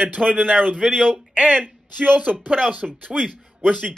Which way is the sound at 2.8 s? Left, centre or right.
Centre.